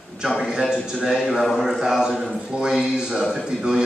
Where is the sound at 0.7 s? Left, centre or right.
Centre.